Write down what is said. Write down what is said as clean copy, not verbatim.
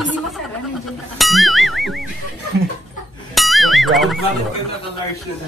Hindi masara, nandiyan ka. Ground floor. Bakit ka naka-large?